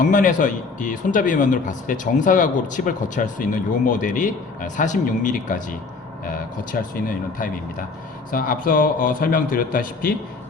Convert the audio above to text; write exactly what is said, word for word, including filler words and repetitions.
정면에서 이, 이 손잡이면으로 봤을 때 정사각으로 칩을 거치할 수 있는 요 모델이 사십육 밀리미터까지 거치할 수 있는 이런 타입입니다. 그래서 앞서 어, 설명드렸다시피.